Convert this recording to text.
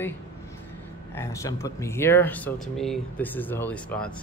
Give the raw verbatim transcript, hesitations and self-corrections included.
And Hashem put me here, so to me, this is the holy spot.